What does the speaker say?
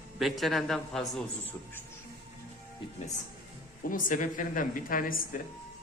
Beklenenden fazla uzun sürmüştür bitmesi. Bunun sebeplerinden bir tanesi de